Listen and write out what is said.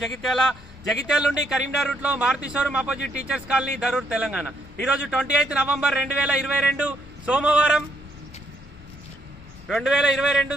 జగిత్యాల నుండి కరీంనగర్ రూట్ లో Maruti showroom opposite teachers colony, Dharur, Telangana. ఈ రోజు 28 నవంబర్ 2022 సోమవారం 2022.